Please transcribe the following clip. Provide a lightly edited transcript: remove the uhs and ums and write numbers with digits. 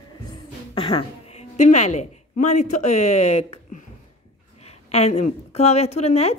Aha. Deməli, monitor klaviatura nədir?